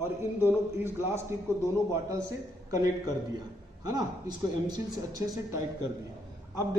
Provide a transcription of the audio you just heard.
और इन दोनों इस ग्लास टिप को दोनों बॉटल से कनेक्ट कर दिया, है ना। इसको एमसील से अच्छे से टाइट कर दिया। अब।